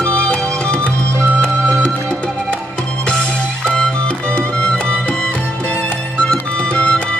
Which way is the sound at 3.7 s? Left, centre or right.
Centre.